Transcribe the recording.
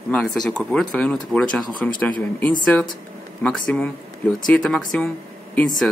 זמן הגסה של כל פעולות, וראינו את הפעולות שאנחנו יכולים להשתמש בהן: insert, מקסימום, להוציא את המקסימום, insert.